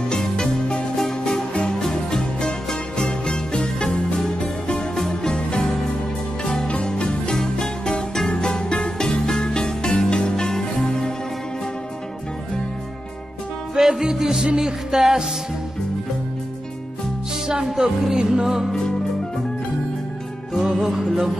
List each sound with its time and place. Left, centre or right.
0.1 s music: centre
6.8 s music: left
13.7 s music: centre
17.6 s music: centre
20.5 s music: centre